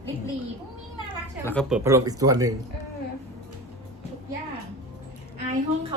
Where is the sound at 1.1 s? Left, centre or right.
Centre.